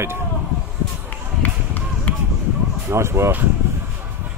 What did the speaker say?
Nice work.